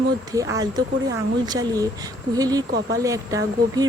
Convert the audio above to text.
মধ্যে আলতো করে আঙুল চালিয়ে কুহেলির কপালে একটা গভীর।